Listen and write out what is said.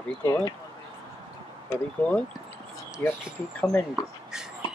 Very good. Very good. You have to be commended.